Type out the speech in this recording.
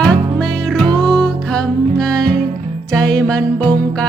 รักไม่รู้ทำไง ใจมันบงก